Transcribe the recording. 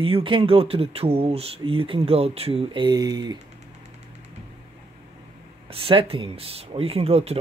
You can go to the tools, you can go to a settings, or you can go to the